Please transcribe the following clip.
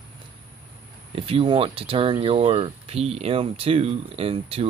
If you want to turn your PM2 into